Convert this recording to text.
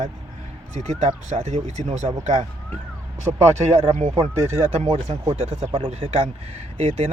siddhitāpasa-ādayo, isino sāvakā sabbā jaya rāmo bhavantu te, jaya dhammo ca saṅgho ca dasapālo ca jayakaṃ, etena